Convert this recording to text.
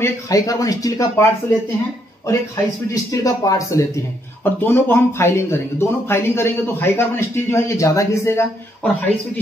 एक high carbon steel का parts लेते हैं और एक high speed steel का पार्ट्स लेते हैं और दोनों को हम फाइलिंग करेंगे। दोनों फाइलिंग करेंगे तो high carbon steel जो है ये ज्यादा घिसेगा और हाई स्पीड।